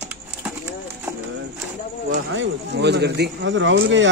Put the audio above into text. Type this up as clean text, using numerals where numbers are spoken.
मौज कर दी। हाँ तो राहुल के।